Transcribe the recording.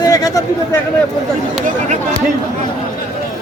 1000 দিবে, দেখেন।